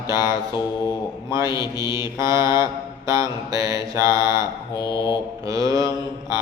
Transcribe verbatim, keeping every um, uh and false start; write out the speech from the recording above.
จะสุไม่ทีฆะตั้งแต่ฉะหกถึง